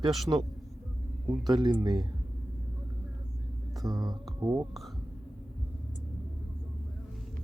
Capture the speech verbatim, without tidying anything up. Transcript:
Успешно удалены. Так, ок.